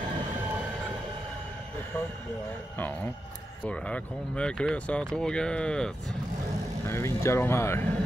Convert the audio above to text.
Ja, och här kommer Krösatåget. Nu vinkar de här.